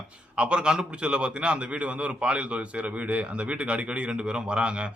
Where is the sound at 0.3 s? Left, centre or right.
Right.